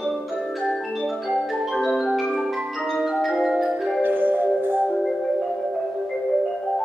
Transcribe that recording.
(no speech)